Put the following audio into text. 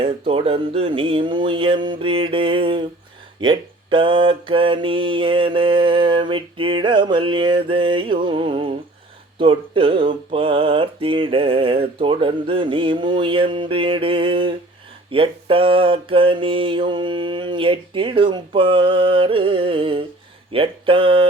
தொடர்ந்து நீ முயன்றிடு. எட்டா கனியென விட்டிடமல் எதையும் தொட்டு பார்த்திட தொடர்ந்து நீ முயன்றிடு. எட்டா கனியும் எட்டிடும் பாரு, எட்டா.